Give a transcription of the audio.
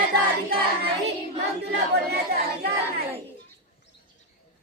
अधिकार नाही, मग तुला बोलण्याचा अधिकार नाही.